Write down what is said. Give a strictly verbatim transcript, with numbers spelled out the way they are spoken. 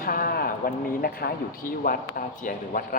ค่ะวันนี้นะคะอยู่ที่วัดตาเจียหรือวัด